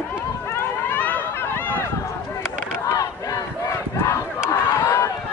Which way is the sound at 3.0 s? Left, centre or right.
Left.